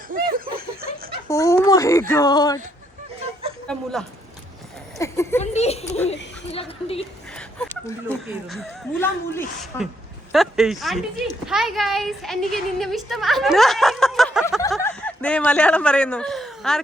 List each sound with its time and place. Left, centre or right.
0.1 s snicker: right
1.3 s speech: centre
4.9 s a sound: centre
5.4 s speech: left
7.3 s a sound: centre
8.0 s a woman's voice: centre